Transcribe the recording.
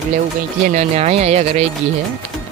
એટલે એવું કંઈક છે ને. અને અહીંયા એક રહી ગઈ છે.